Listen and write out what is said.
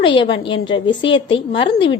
என்ற விஷயத்தை மறந்துவிட்டு.